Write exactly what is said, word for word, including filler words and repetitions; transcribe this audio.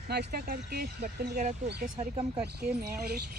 नाश्ता करके, बर्तन वगैरह धो के, सारे काम करके मैं और।